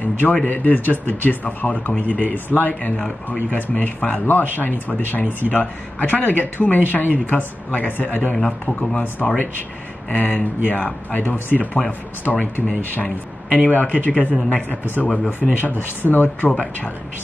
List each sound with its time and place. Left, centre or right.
0.0 s a sound: left
0.5 s speech: left
8.5 s speech: left
8.9 s speech: left
12.3 s speech: centre
12.6 s speech: left
15.4 s speech: centre
16.0 s speech: left